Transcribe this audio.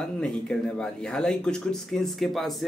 नहीं करने वाली। हालांकि कुछ कुछ स्किन्स के पास से।